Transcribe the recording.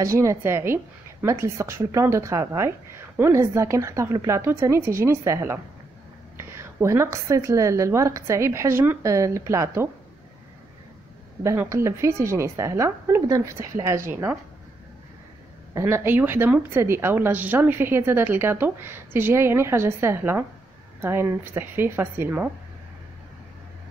العجينة تاعي ما تلصقش في ال plan de travail، ونهزها كي نحطها في البلاطو تاني تجيني ساهله. وهنا قصيت الورق تاعي بحجم البلاطو باه نقلب فيه تجيني سهلة، ونبدا نفتح في العجينة. هنا اي وحده مبتدئة ولا jamais في حياتها دارت الكاطو تجيها يعني حاجة سهلة. هاي نفتح فيه facilement.